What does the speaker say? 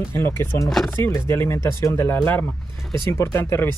En lo que son los fusibles de alimentación de la alarma. Es importante revisar.